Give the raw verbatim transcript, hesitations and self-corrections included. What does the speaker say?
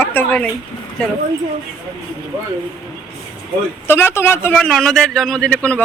বক্তব্য নেই, চলো। তোমার তোমার তোমার ননদের জন্মদিনে কোনো।